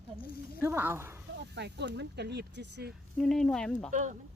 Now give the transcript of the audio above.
คือบ่เอา เอาไปก้นมันก็ลีบซื่อ ๆ อยู่ในหน่วยมันบ่ เออ มัน